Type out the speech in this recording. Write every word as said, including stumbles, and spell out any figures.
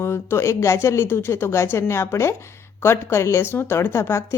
તો એક ગાજર લીધું છે, તો ગાજરને આપણે કટ કરી લેશું. તો અડધા ભાગથી.